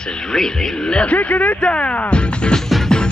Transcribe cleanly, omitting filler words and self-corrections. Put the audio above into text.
Is really living. Kicking it down.